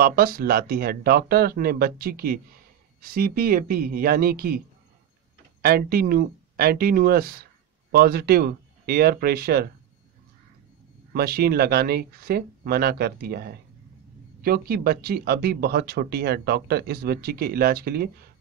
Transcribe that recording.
वापस लाती है। डॉक्टर ने बच्ची की CPAP यानी कि continuous positive air pressure machine लगाने से मना कर दिया है, क्योंकि बच्ची अभी बहुत छोटी है। डॉक्टर इस बच्ची के इलाज के लिए।